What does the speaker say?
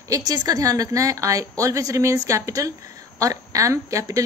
एक चीज़ का ध्यान रखना है, I always remains capital और M capital.